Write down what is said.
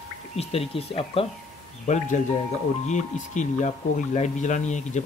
तो इस तरीके से आपका बल्ब जल जाएगा। और ये इसके लिए आपको लाइट भी जलानी है कि जब।